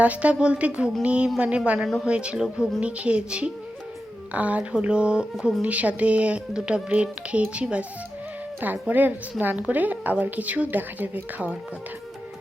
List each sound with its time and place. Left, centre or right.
0.0 s speech: right